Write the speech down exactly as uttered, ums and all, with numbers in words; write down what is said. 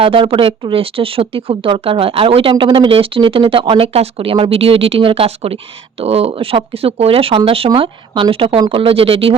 খাওয়া দাওয়ার পরে একটু রেস্টের সত্যি খুব দরকার হয়। আর ওই টাইমটার মধ্যে আমি রেস্ট নিতে নিতে অনেক কাজ করি, আমার ভিডিও এডিটিংয়ের কাজ করি। তো সব কিছু করে সন্ধ্যার সময় মানুষটা ফোন করলো যে রেডি।